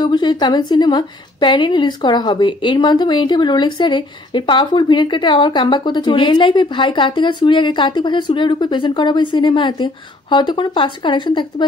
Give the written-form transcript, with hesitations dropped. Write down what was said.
24-এ Tamil cinema pan release করা হবে। এর মাধ্যমে এই রোলেক্সারে এর পাওয়ারফুল ভিলেন ক্যারেক্টার আবার কামব্যাক করতে চলে। রিয়েল লাইফে ভাই কার্তিক আর সূর্যাকে কার্তিক ভাষা সূর্যের রূপে প্রেজেন্ট করা হবে সিনেমাতে। হয়তো কোনো পাস্ট কানেকশন থাকতে পারে।